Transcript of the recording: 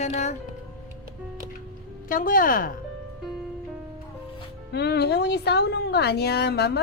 짱구야. 행운이 싸우는 거 아니야. 맘마.